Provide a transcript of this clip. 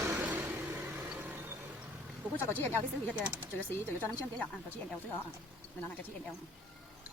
Kuv kuj tso 15 ml thiab xwb vim yog tias tseem yuav siv tseem yuav tso nab tshiab thiab yom, 15 ml xwb os. No 15 ml.